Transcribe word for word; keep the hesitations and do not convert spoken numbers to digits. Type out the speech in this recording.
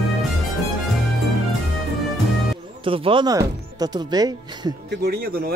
Tudo bom, Noel? Tá tudo bem? Figurinha do Noel.